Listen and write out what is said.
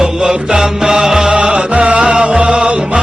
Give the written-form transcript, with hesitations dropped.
Yolluktan mana olmaz.